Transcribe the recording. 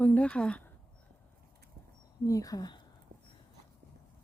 บิ่งเด้อค่ะ นี่ค่ะ